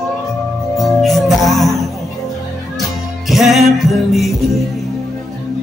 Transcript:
And I can't believe.